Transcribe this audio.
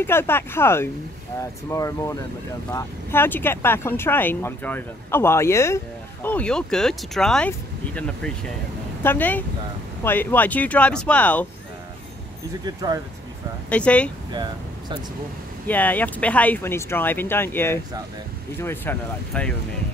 You go back home? Tomorrow morning we're going back. How do you get back on train? I'm driving. Oh, are you? Yeah. Oh, you're good to drive. He didn't appreciate it though. Don't he? No. Why do you drive as well? He's a good driver, to be fair. Is he? Yeah, sensible. Yeah, you have to behave when he's driving, don't you? Yeah, exactly. He's always trying to like play with me.